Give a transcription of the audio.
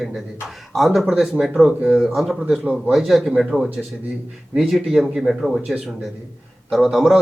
ఉండేది. ఆంధ్రప్రదేశ్లో వైజాగ్కి మెట్రో వచ్చేసేది, VGTMకి మెట్రో వచ్చేసి ఉండేది. తర్వాత అమరావతి.